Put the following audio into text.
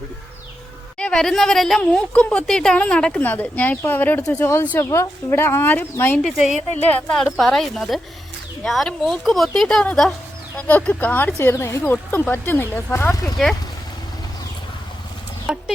വരുന്നവരെല്ലാം മൂക്കും പൊത്തിയിട്ടാണ് നടക്കുന്നത്. ഞാൻ ഇപ്പോൾ അവരോട് ചോദിച്ചപ്പോൾ ഇവിടെ ആരും മൈൻഡ് ചെയ്യുന്നില്ല എന്നാണ് പറയുന്നത്. ഞാനും മൂക്ക് പൊത്തിയിട്ടാണ് ഇതാ നിങ്ങൾക്ക് കാണിച്ചു തരുന്നത്. എനിക്ക് ഒട്ടും പറ്റുന്നില്ല സാക്കിക്ക്. പട്ടി.